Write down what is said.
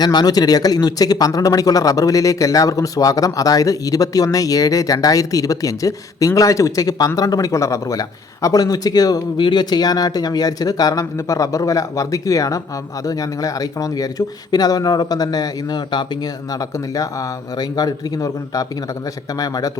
ഞാൻ മനോജ് നെടിയാക്കൽ. ഇന്ന് ഉച്ചയ്ക്ക് 12 മണിക്കുള്ള റബ്ബർ വിലയിലേക്ക് എല്ലാവർക്കും സ്വാഗതം. അതായത് 21/7/2025 തിങ്കളാഴ്ച ഉച്ചയ്ക്ക് 12 മണിക്കുള്ള റബ്ബർ വില. അപ്പോൾ ഇന്ന് ഉച്ചയ്ക്ക് വീഡിയോ ചെയ്യാനായിട്ട് ഞാൻ വിചാരിച്ചത്, കാരണം ഇന്നിപ്പോൾ റബ്ബർ വില വർദ്ധിക്കുകയാണ്. അത് ഞാൻ നിങ്ങളെ അറിയിക്കണമെന്ന് വിചാരിച്ചു. പിന്നെ അതിനോടൊപ്പം തന്നെ ഇന്ന് ടാപ്പിംഗ് നടക്കുന്നില്ല. റെയിൻ ഗാർഡ് ഇട്ടിരിക്കുന്നവർക്കും ടാപ്പിംഗ് നടക്കുന്നില്ല. ശക്തമായ മഴ.